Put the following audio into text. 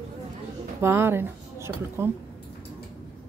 كبارين. شوف لكم.